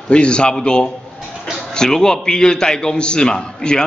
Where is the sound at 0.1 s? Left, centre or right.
Centre.